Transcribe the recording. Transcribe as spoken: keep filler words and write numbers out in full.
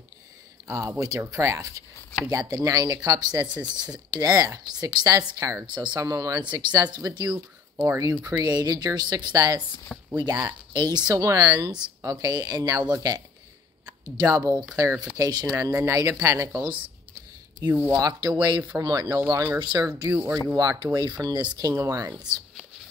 uh, with your craft. We got the Nine of Cups. That's a yeah, success card. So someone wants success with you, or you created your success. We got Ace of Wands, okay, and now look at double clarification on the Knight of Pentacles. You walked away from what no longer served you, or you walked away from this King of Wands.